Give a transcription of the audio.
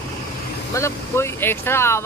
मतलब कोई एक्स्ट्रा।